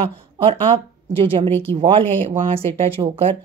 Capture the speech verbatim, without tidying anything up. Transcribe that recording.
और आप जो जमरे की वॉल है वहाँ से टच होकर।